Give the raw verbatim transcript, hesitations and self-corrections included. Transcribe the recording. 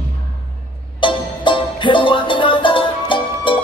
And one another.